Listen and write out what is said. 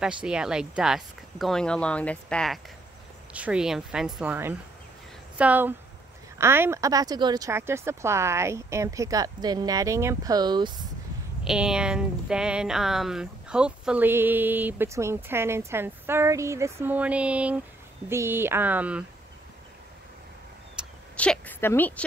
Especially at like dusk, going along this back tree and fence line. So I'm about to go to Tractor Supply and pick up the netting and posts, and then hopefully between 10 and 10:30 this morning, the chicks, the meat